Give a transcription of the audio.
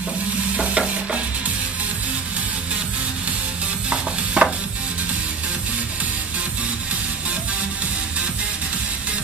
(no speech)